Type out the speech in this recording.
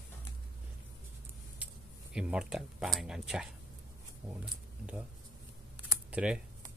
Immortal para enganchar. 1, 2, 3.